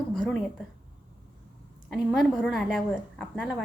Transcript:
भरून येतं आणि मन भरून आल्यावर आपणाला.